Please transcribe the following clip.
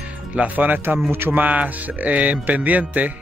La zona está mucho más en pendiente.